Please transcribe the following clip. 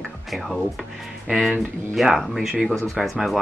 I hope. And yeah, make sure you go subscribe to my vlog.